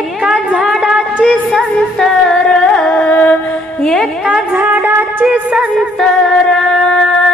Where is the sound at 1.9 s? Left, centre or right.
Centre.